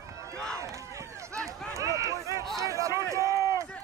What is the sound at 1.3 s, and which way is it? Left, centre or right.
Run, right.